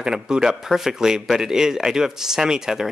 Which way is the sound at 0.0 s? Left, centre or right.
Centre.